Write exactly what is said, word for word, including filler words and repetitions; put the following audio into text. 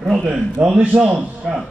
Rodem. Dolny Śląsk.